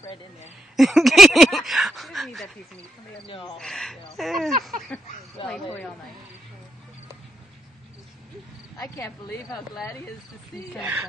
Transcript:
Fred in there. She doesn't need that piece of meat. Somebody else No, no. Play toy all night. I can't believe how glad he is to see you.